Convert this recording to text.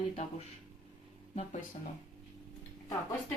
Також написано. Так, ось.